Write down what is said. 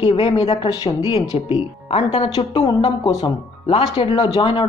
వే మీద క్రష్ ఉంది అని చెప్పి. అండ్ తన చుట్టూ ఉండడం కోసం లాస్ట్ ఇయర్లో జాయిన్ అవడం.